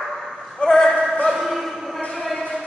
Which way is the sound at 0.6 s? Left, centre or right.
Centre.